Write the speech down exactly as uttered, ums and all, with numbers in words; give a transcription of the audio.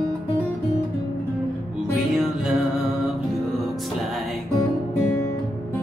What real love looks like.